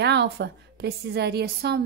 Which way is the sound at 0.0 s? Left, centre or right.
Right.